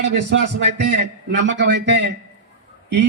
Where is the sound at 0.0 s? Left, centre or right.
Right.